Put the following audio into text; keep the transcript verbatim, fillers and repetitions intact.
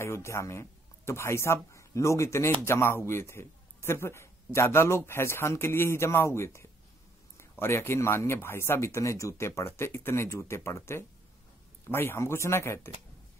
अयोध्या में, तो भाई साहब लोग इतने जमा हुए थे, सिर्फ ज्यादा लोग फैज खान के लिए ही जमा हुए थे। और यकीन मानिए भाई साहब इतने जूते पड़ते, इतने जूते पड़ते, भाई हम कुछ ना कहते।